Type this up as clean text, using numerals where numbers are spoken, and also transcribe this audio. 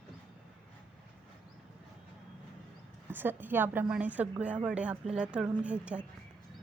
याप्रमाणे सगळ्या वड्या आपल्याला तळून घ्यायच्यात.